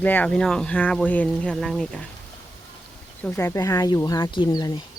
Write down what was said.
แล้วพี่น้องหาบ่เห็นเฮือนหลังนี้กะ สงสัยไปหาอยู่หากินแล้วนี่